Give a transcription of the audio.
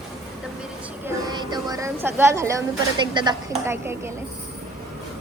इथं मिरची केलंय, इथं वरण, सगळं झाल्यावर मी परत एकदा दाखवीन काय काय केलंय.